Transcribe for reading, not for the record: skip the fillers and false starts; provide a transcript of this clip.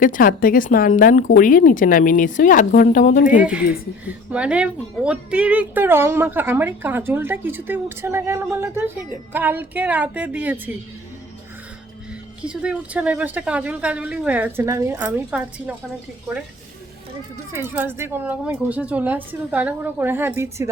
ছাদ থেকে স্নান দান করিয়ে নিচে নামিয়ে নিয়ে এসেছি, ওই আধ ঘন্টা মতন খেলতে দিয়েছি। মানে অতিরিক্ত রং মাখা। আমার এই কাজলটা কিছুতেই উঠছে না কেন বলো তো? সে কালকে রাতে দিয়েছি, কিছুতেই উঠছে না। এই পাশটা কাজল কাজলই হয়ে যাচ্ছে না, আমি পারছি না ওখানে ঠিক করে। মানে শুধু ফেস ওয়াশ দিয়ে কোনো রকমে ঘষে চলে আসছি তো তাড়াহুড়ো করে। হ্যাঁ দিচ্ছি।